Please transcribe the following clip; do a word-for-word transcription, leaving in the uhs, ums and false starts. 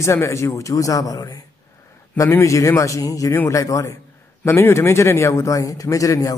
စက်မဲ့အရေးကိုကြိုးစားပါတော့တယ်။မမင်းမြရေတွင်းမှာရှိရင်ရေတွင်းကိုလိုက်သွားတယ်။မမင်းမြထမင်းချက်တဲ့နေရာကိုသွားရင်ထမင်းချက်တဲ့နေရာ